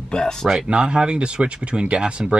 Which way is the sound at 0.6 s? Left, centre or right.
Right.